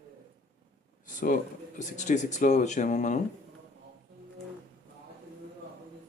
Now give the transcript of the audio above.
So 66లో వచ్చాము మనం.